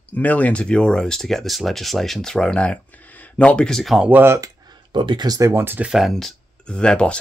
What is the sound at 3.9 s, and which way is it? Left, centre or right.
Speech, centre.